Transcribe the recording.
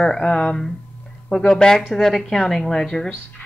We'll go back to that accounting ledgers.